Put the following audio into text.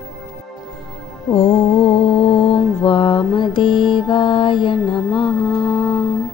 ॐ वामदेवाय नमः।